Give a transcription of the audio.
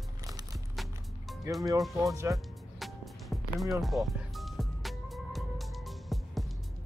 Give me your paw, Jack. Give me your paw.